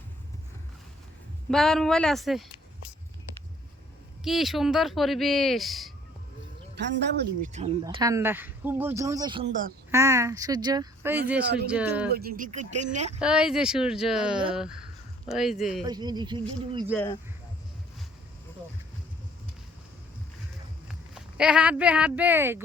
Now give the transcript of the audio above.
বাবার মোবাইল আছে। কি সুন্দর পরিবেশ। ঠান্ডা পরিবেশ, ঠান্ডা। ঠান্ডা। খুব বলছে সুন্দর। হ্যাঁ, সূর্য, ওই যে সূর্য, ঠিক করতেন না। ওই যে সূর্য, ওই যে। ওই সূর্য ডুবে। এ হাঁটবে হাঁটবে।